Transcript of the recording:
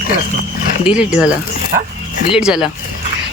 Delete झाला, delete झाला.